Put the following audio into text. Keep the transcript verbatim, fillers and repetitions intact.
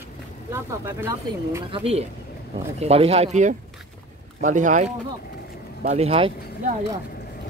รอบต่อไปเป็นรอบสี่โมงนะครับพี่ โอเค Bali Hai Pier? Bali Hai? Bali Hai? Yeah, yeah.